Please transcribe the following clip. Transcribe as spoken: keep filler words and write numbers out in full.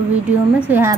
Video में। तो यहाँ।